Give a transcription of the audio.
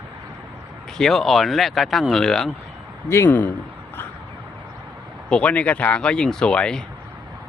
เขียวอ่อนและกระทั่งเหลือง ยิ่ง ปลูกไว้ในกระถางก็ยิ่งสวย